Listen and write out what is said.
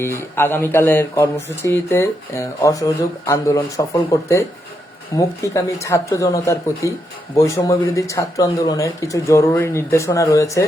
আগামীকালের কর্মসূচিতে অসহযোগ আন্দোলন সফল করতে মুক্তিকামী ছাত্র জনতার প্রতি বৈষম্য বিরোধী ছাত্র আন্দোলনের কিছু জরুরি নির্দেশনা রয়েছে।